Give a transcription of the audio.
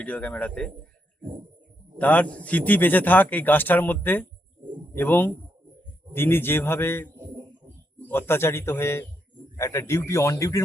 Video ক্যামেরাতে। তার স্মৃতি বেঁচে থাক এই গাছটার মধ্যে, এবং তিনি যেভাবে অত্যাচারিত হয়ে একটা ডিউটি অন ডিউটির।